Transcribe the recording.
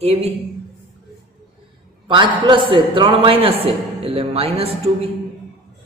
AB. 5 plus છે, 3 minus છે, એટલે -2b.